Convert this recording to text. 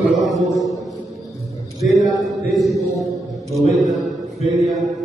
Trabajos de la 19ª Feria.